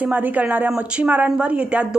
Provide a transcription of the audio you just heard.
मासेमारी करणाऱ्या मच्छीमारांवर येत्या.